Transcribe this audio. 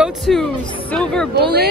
Go to Silver Bullet.